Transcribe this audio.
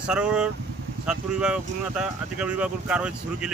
सर्व सातपूर विभागाकडून आता अतिक्रमण विभागाकडून कारवाई सुरू केली.